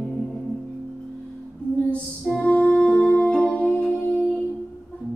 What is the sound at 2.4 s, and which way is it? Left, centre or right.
Music, left.